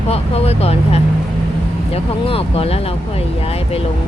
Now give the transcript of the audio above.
เพาะเขาไว้ก่อนค่ะ เดี๋ยวเขางอกก่อนแล้วเราค่อยย้ายไปลง